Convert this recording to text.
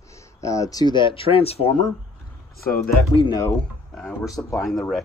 to that transformer so that we know we're supplying the